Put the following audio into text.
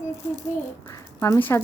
মামি।